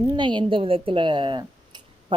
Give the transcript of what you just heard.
என்ன எந்த விதத்தில்?